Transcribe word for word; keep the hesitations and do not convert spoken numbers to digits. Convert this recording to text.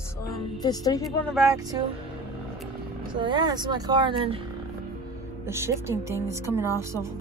Um, fits three people in the back too. So yeah, this is my car, and then the shifting thing is coming off, so.